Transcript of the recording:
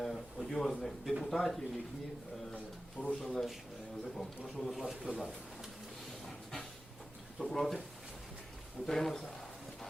Одіозних депутатів, які порушили закон. Прошу голосувати, хто за. Хто проти? Утримався?